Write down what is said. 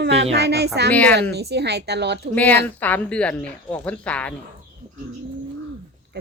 มาภายใน3 เดือนนี่สิให้ตลอดทุก แม่น3 เดือนเนี่ยออกพรรษาเนี่ย ก็